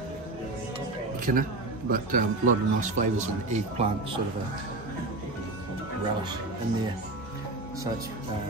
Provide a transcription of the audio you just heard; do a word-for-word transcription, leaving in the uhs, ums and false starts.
Kina, but um, a lot of nice flavours and eggplant sort of a relish in there. So it's uh,